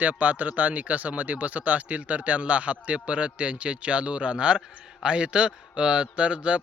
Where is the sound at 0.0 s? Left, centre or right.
Right.